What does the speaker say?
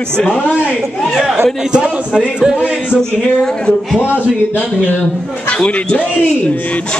All right. Folks, I need quiet so we can hear the applause when we get done here. Ladies.